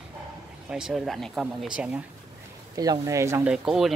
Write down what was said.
Quay sơ đoạn này qua mọi người xem nhé. Cái dòng này dòng đời cũ.